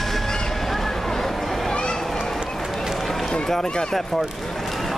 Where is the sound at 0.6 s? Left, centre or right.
Centre.